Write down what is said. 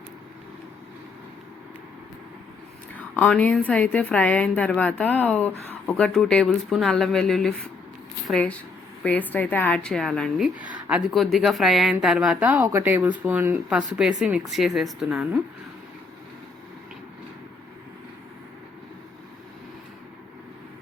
Onions అయితే fry అయిన తర్వాత ఒక 2 టేబుల్ స్పూన్ అల్లం వెల్లుల్లి ఫ్రెష్ పేస్ట్ అయితే యాడ్ చేయాలండి. అది కొద్దిగా ఫ్రై అయిన తర్వాత 1 టేబుల్ స్పూన్ పసుపు వేసి మిక్స్ చేసేస్తున్నాను.